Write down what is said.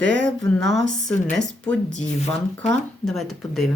в нас несподіванка. Давайте подивимося.